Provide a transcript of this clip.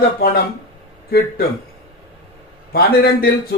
பணம் கிட்டும். 12இல்.